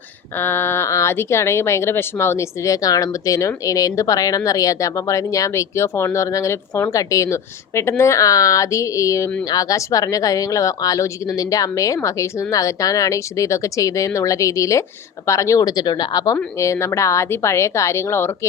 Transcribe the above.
ആദിക്കാണെങ്കിൽ ഭയങ്കര വിഷമാവുന്നു ഇഷിതയെ കാണുമ്പോഴത്തേനും ഇനി എന്ത് പറയണം എന്നറിയാതെ. അപ്പം പറയുന്നു ഞാൻ വെക്കുമോ ഫോൺ എന്ന് പറഞ്ഞാൽ അങ്ങനെ ഫോൺ കട്ട് ചെയ്യുന്നു. പെട്ടെന്ന് ആദി ഈ ആകാശ് പറഞ്ഞ കാര്യങ്ങൾ ആലോചിക്കുന്നു. നിന്റെ അമ്മയെ മഹേഷിൽ നിന്ന് അകറ്റാനാണ് ഇഷിത ഇതൊക്കെ ചെയ്തതെന്നുള്ള രീതിയിൽ പറഞ്ഞു കൊടുത്തിട്ടുണ്ട്. അപ്പം നമ്മുടെ ആദി പഴയ കാര്യങ്ങൾ ഓർക്കുക.